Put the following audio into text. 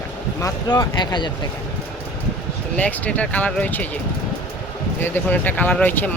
মাত্র 1000 টাকা। নেক্সট এটার কালার রয়েছে যে দেখুন একটা কালার রয়েছে।